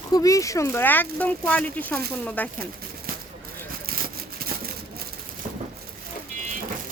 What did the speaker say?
খুবই সুন্দর, একদম কোয়ালিটি সম্পন্ন দেখেন।